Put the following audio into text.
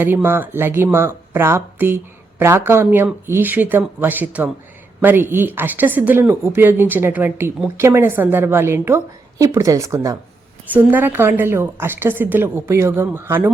గరిమ, లగిమ, ప్రాప్తి, ప్రాకామ్యం, ఈశ్వితం, వశిత్వం. మరి ఈ అష్టసిద్ధులను ఉపయోగించినటువంటి ముఖ్యమైన సందర్భాలేంటో ఇప్పుడు తెలుసుకుందాం. సుందరకాండలో అష్టసిద్ధుల ఉపయోగం.